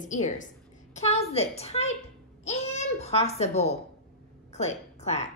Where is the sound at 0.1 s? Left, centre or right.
Left.